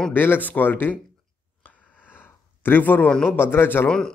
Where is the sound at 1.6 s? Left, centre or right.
Left.